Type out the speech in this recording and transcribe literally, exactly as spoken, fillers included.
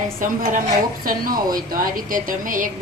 સંભારામાં option ન હોય તો આ રીતે તમે એક.